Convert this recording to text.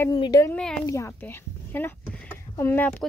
Middle में and यहाँ पे है ना। अब मैं आपको।